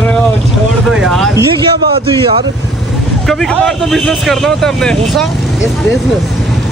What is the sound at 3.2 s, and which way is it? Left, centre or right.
Speech, centre.